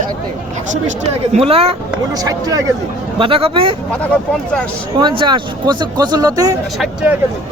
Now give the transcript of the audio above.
120 টাকা কেজি। মূলা? মূলো 60 টাকা কেজি। বাঁধাকপি? বাঁধাকপি 50। 50। কচুর লতি? 60 টাকা কেজি।